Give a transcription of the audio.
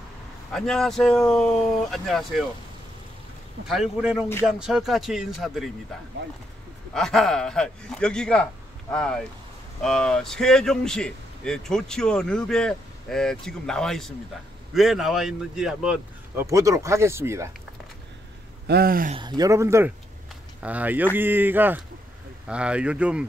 안녕하세요. 안녕하세요. 달구네 농장 설까치 인사드립니다. 여기가 세종시 조치원읍에 지금 나와 있습니다. 왜 나와 있는지 한번 보도록 하겠습니다. 여러분들, 여기가 요즘